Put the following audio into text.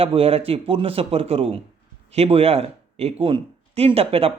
भुयाराची पूर्ण सफर करू. हे भुयार एकूण 3 टप्प्यात.